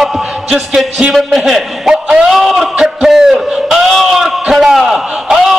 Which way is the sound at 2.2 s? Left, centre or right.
Centre.